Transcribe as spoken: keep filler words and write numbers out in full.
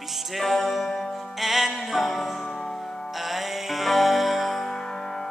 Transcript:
Be still and know I am.